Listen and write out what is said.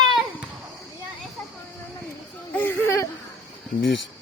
Dünyanın en saçma oyunlarından birisi. Bir.